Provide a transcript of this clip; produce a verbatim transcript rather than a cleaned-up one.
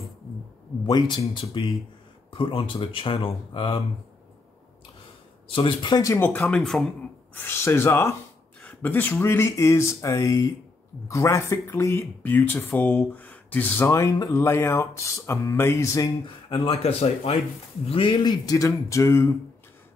Waiting to be put onto the channel. Um, so there's plenty more coming from Cesar, but this really is a graphically beautiful design, layouts, amazing. And like I say, I really didn't do